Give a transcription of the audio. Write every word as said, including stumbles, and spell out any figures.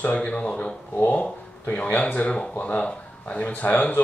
하기는 어렵고 또 영양제를 먹거나 아니면 자연적으로.